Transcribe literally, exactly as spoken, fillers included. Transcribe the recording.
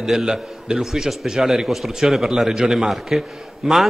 Del, dell'Ufficio Speciale Ricostruzione per la Regione Marche, ma